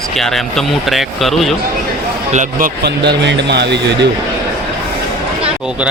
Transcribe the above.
ક્યારે એમ તો હું ટ્રેક કરું છું, લગભગ 15 મિનિટમાં આવી જોઈ દઉં. છોકરા.